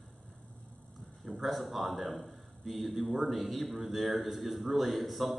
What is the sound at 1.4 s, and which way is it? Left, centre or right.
A man's voice, centre.